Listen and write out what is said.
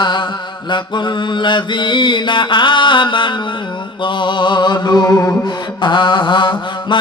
লাকুল্লাযীনা আমানু ক্বালু।